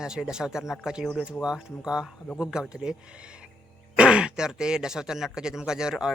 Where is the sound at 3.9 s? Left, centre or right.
Centre.